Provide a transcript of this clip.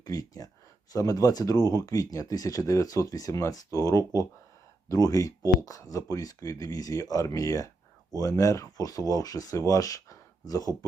Квітня. Саме 22 квітня 1918 року другий полк Запорізької дивізії армії УНР, форсувавши Сиваш, захопив.